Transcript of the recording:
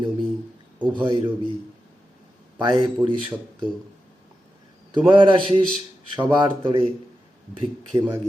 নমি উভয় রবি, পায়ে পড়ি সত্য। তোমার আশিস সবার তরে ভিক্ষে মাগি।